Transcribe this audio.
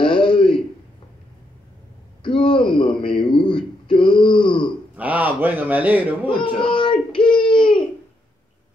Sabe cómo me gustó. Ah, bueno, me alegro mucho. Porque.